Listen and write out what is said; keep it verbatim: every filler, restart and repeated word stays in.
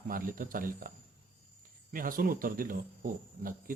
मारली तर चालेल का? मी हसून उत्तर दिलं, हो, नक्कीच.